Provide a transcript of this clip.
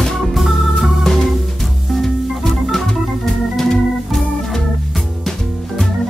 (no speech)